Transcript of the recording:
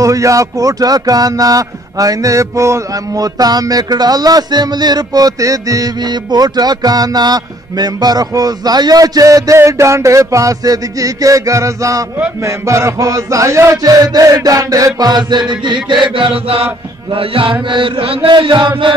یا کوټ کانا اینه پو موتا مکړه سملیر پوتی دیوی بوټ کانا ممبر خو زایا چې د ډنډ پاسدګي کې ګرځا، ممبر خو زایا چې د ډنډ پاسدګي کې ګرځا۔ یا مې رنه یا۔